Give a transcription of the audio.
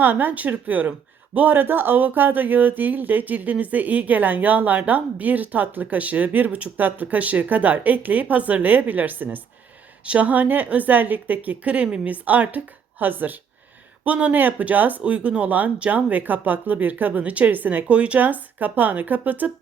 Tamamen çırpıyorum. Bu arada avokado yağı değil de cildinize iyi gelen yağlardan 1 tatlı kaşığı, 1,5 tatlı kaşığı kadar ekleyip hazırlayabilirsiniz. Şahane özellikteki kremimiz artık hazır. Bunu ne yapacağız? Uygun olan cam ve kapaklı bir kabın içerisine koyacağız. Kapağını kapatıp